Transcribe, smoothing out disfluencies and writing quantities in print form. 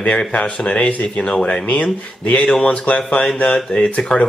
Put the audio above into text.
Very passionate ace, if you know what I mean. The Eight of Wands clarifying that it's a card of